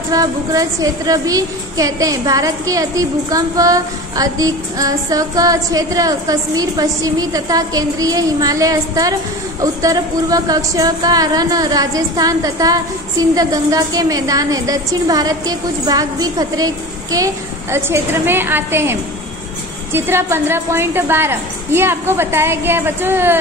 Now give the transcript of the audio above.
अथवा भूग्रस्त क्षेत्र भी कहते हैं। भारत के अति भूकंप अधिक क्षेत्र कश्मीर, पश्चिमी तथा केंद्रीय हिमालय स्तर, उत्तर पूर्व कक्ष का रन, राजस्थान तथा सिंध गंगा के मैदान है। दक्षिण भारत के कुछ भाग भी खतरे के क्षेत्र में आते हैं। चित्र 15.12 ये आपको बताया गया है बच्चों।